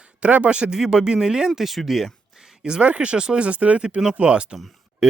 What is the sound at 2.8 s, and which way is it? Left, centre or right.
Speech, right.